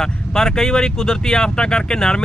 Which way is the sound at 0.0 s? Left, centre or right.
Centre.